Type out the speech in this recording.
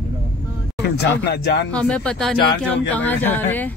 जाना जान हमें पता नहीं कि हम कहाँ जा रहे हैं।